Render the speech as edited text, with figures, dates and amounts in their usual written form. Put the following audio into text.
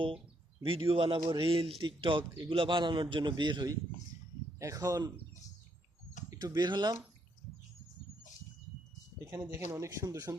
Video বানাবো, reel, TikTok এগুলো বানানোর জন্য বের হই। এখন একটু বের হলাম, এখানে দেখেন অনেক সুন্দর সুন্দর।